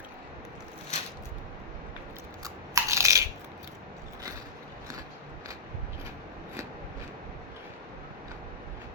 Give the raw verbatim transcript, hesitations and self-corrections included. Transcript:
(no speech)